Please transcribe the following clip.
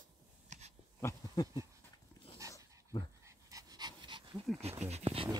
Ну ты какая.